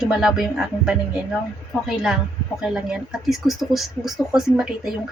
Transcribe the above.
Malabo yung aking paningin, no? Okay lang, okay lang yan. At least gusto ko kasing makita yung